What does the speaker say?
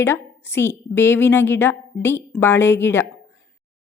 ಗಿಡ, ಸಿ ಬೇವಿನ ಗಿಡ, ಡಿ ಬಾಳೆ ಗಿಡ.